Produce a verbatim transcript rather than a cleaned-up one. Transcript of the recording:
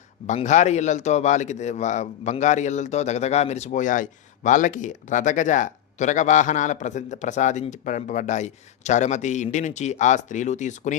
బంగారు ఇళ్లతో వాళ్ళకి బంగారు ఇళ్లతో దగదగా మెరిసిపోయాయి. వాళ్ళకి రథగజ తురగ వాహనాలు ప్రస ప్రసాదించబడ్డాయి. చారుమతి ఇంటి నుంచి ఆ స్త్రీలు తీసుకుని.